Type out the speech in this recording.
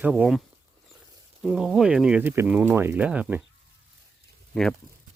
ครับผม โอ้ยอันนี้ก็ที่เป็นหนูหน่อยอีกแล้วครับนี่ นี่ครับ